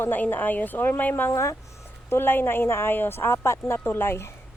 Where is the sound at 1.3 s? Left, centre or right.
Left.